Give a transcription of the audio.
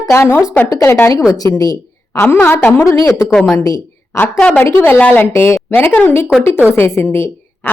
అక్క నోట్స్ పట్టుకెళ్ళటానికి వచ్చింది. అమ్మ తమ్ముడిని ఎత్తుకోమంది. అక్క బడికి వెళ్లాలంటే వెనక నుండి కొట్టి తోసేసింది.